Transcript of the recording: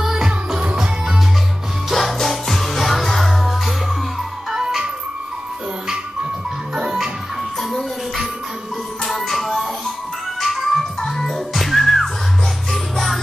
Don't do it. Drop that kitty down low. Yeah. Come a little closer, come be my boy. Drop that kitty down.